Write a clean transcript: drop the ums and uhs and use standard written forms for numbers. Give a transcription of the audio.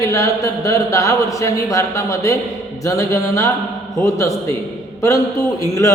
केला तर दर 10 वर्षांनी भारतामध्ये जनगणना होत असते. परंतु इंग्लंड.